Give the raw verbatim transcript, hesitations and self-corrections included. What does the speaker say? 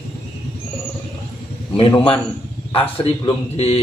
Minuman asli belum di.